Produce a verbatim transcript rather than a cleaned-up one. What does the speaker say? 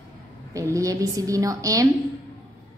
પહેલી એબીસીડીનો એમ.